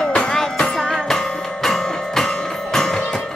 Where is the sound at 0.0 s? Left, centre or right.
Centre.